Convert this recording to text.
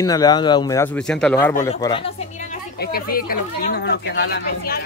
Le dan la humedad suficiente a los árboles para... Es que sí, que los pinos son los que jalan.